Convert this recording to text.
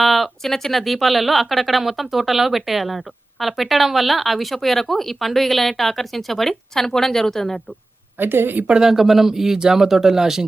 చిన్న చిన్న దీపాలలో అక్కడక్కడ మొత్తం తోటలో పెట్టేయాలన్నట్టు. అలా పెట్టడం వల్ల ఆ విషపు ఎరకు ఈ పండు ఈగలు అనేవి ఆకర్షించబడి చనిపోవడం జరుగుతున్నట్టు. అయితే ఇప్పటిదాకా మనం ఈ జామ తోటల్ని ఆశించే